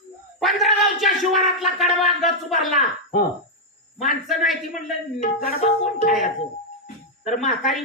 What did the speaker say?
15 गावच्या शिवारातला कडबा गच भरला. माणसं नाही ती म्हणलं, कडबा कोण खायचं? तर म्हातारी.